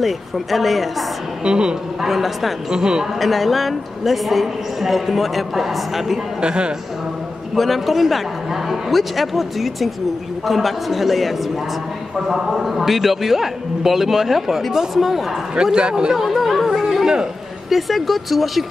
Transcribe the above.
LA from LAS. You understand? And I land, let's say, Baltimore Airport, Abby. When I'm coming back, which airport do you think you will come back to LAS with? BWI, Baltimore Airport. The Baltimore one. Exactly. But no. They said go to Washington.